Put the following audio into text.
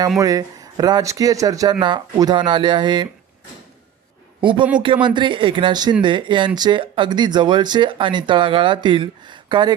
यामुळे राजकीय चर्चांना उधाण आले आहे. उपमुख्यमंत्री एकनाथ शिंदे यांचे अगदी जवळचे आणि तळागाळातील कार्य.